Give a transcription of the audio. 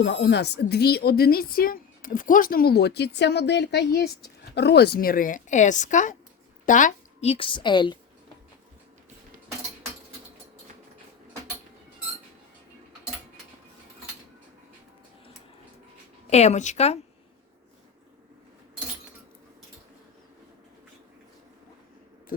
У нас дві одиниці. В кожному лоті ця моделька є. Розміри S та XL. Емочка.